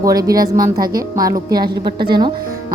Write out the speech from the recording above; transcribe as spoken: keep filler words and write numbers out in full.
ঘরে বিরাজমান থাকে, মা লক্ষ্মীর আশীর্বাদটা যেন।